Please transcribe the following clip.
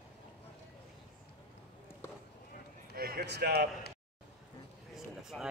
Hey, good stop. Send a fly.